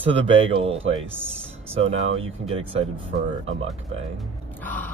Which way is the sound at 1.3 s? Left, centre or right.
Right.